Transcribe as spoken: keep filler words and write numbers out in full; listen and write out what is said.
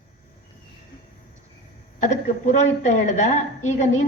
ಅದಕ್ಕೆ ಪುರೋಹಿತ ಹೇಳ್ದ, ಈಗ ನೀನು.